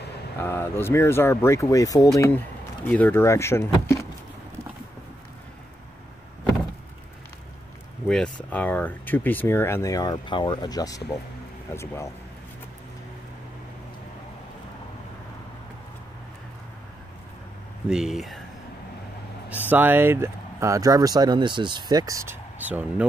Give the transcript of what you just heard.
Those mirrors are breakaway folding either direction with our two-piece mirror, and they are power adjustable as well. The side, driver's side on this is fixed, so no